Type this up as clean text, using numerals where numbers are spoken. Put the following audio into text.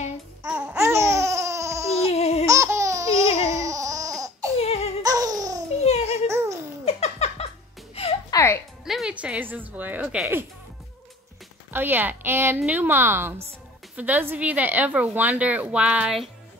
Yes. Yes. Yes. Yes. Yes. All right, let me change this boy. Okay. Oh yeah, and new moms. For those of you that ever wondered why